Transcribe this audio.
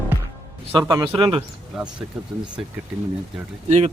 Sir, ತಮ್ಮ ಹೆಸರೇನ್ರಿ? ರಾಜಶೇಖರ್ ಚಂದ್ರಶೇಖರ್ ಕಟ್ಟಿಮನಿ ಅಂತ ಹೇಳ್ರಿ. ಈಗ.